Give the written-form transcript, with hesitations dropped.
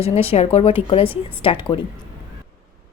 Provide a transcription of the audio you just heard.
সঙ্গে শেয়ার করবো ঠিক করেছি, স্টার্ট করি।